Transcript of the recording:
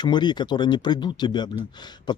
Чмыри, которые не придут тебя, блин.